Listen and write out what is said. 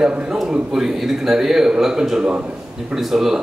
அப்படின்னா உங்களுக்கு புரியும். இதுக்கு நிறைய விளக்கம் சொல்லுவாங்க, இப்படி சொல்லலாம்.